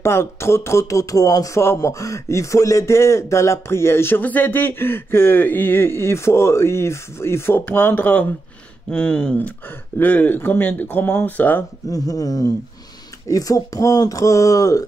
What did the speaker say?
Pas trop, trop, trop, trop en forme. Il faut l'aider dans la prière. Je vous ai dit que il faut prendre comment ça? Il faut prendre.